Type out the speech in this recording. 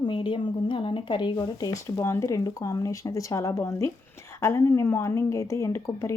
మీడియంగా ఉంది. అలానే కర్రీ కూడా టేస్ట్ బాగుంది. రెండు కాంబినేషన్ అయితే చాలా బాగుంది. అలానే నేను మార్నింగ్ అయితే ఎండు కొబ్బరి.